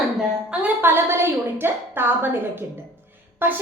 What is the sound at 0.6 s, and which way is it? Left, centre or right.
A woman's voice, right.